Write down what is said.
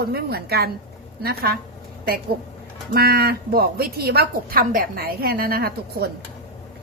ไม่เหมือนกันนะคะ แต่กบมาบอกวิธีว่ากบทำแบบไหนแค่นั้นนะคะ ทุกคน